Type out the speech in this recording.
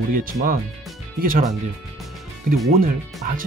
모르겠지만 이게 잘 안 돼요. 근데 오늘